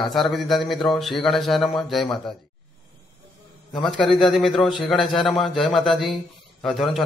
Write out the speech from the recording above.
આશા રાખું વિદ્યાર્થી મિત્રો. શ્રી ગણેશાય નમઃ, જય માતાજી. નમસ્કાર વિદ્યાર્થી મિત્રો, શ્રી ગણેશાય નમઃ, જય માતાજી. હવે ધોરણ 6.